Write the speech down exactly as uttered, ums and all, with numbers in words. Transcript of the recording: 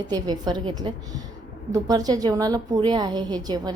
ते वेफर घेतले. दुपारच्या जेवणाला पुरे आहे हे जेवण.